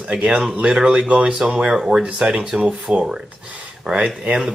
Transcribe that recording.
Again, literally going somewhere or deciding to move forward, right? And the